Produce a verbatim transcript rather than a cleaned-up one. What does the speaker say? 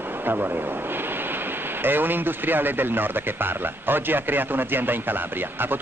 Favorevole. È un industriale del nord che parla. Oggi ha creato un'azienda in Calabria. Ha potuto